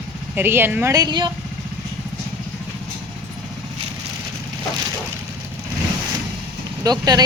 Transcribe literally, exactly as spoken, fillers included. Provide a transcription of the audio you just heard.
રિયાન મળી લ્યો. ડોક્ટરે.